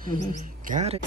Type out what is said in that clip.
Got it.